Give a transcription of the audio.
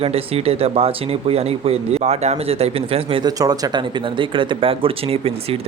ఎందుకంటే సీట్ అయితే బాగా చినిగిపోయి అణిగిపోయింది, బాగా డ్యామేజ్ అయితే అయిపోయింది ఫ్రెండ్స్. మీరు అయితే చూడొచ్చు అనిపింది అనేది. ఇక్కడైతే బ్యాగ్ కూడా చినిగిపోయింది సీట్.